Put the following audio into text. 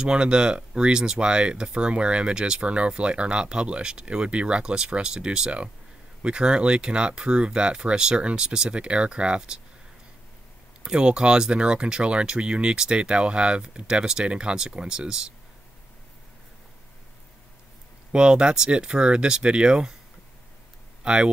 One of the reasons why the firmware images for NeuroFlight are not published. It would be reckless for us to do so. We currently cannot prove that for a certain specific aircraft, it will cause the neural controller into a unique state that will have devastating consequences. Well, that's it for this video. I